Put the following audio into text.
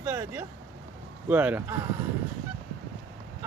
هادي. واعرة.